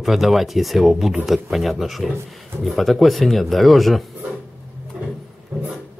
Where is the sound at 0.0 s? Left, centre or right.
Centre.